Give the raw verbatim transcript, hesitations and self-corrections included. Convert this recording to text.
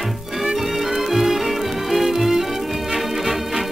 (no speech)